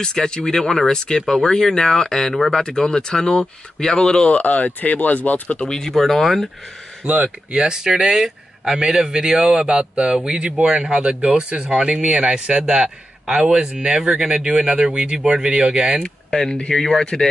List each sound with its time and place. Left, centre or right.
0.0 s speech: centre
2.6 s speech: centre
4.6 s speech: left
5.7 s speech: centre
7.1 s a man's voice: right
16.0 s speech: centre